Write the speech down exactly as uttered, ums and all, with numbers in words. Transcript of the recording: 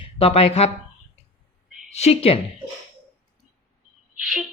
ต่อไปครับ chicken.